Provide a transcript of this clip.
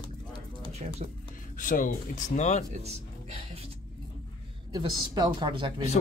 Chance it. So it's not. It's If a spell card is activated.